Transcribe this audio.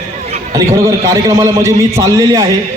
आणि खरोखर कार्यक्रमाला म्हणजे मी चाललेली आहे.